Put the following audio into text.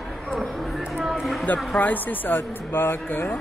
The prices at Burger.